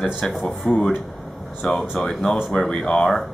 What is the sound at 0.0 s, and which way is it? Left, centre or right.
Speech, centre.